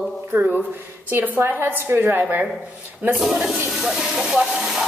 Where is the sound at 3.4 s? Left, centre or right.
Centre.